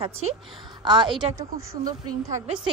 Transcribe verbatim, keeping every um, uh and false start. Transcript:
দেখাচ্ছি। এইটা একটা খুব সুন্দর প্রিন্ট থাকবে।